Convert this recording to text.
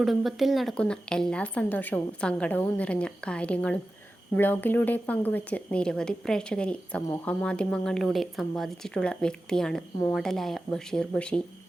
കുടുംബത്തിൽ നടക്കുന്ന എല്ലാ സന്തോഷവും സങ്കടവും നിറഞ്ഞ കാര്യങ്ങളും വ്ലോഗിലൂടെ പങ്കുവച്ച് നിരവധി പ്രേക്ഷകരെ സമൂഹമാധ്യമങ്ങളിലൂടെ സമ്പാദിച്ചിട്ടുള്ള വ്യക്തിയാണ് മോഡലായ ബഷീർ ബഷി.